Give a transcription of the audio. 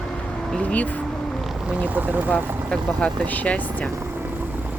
Львів мені подарував так багато щастя.